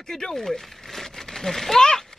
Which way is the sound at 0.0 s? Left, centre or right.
Centre.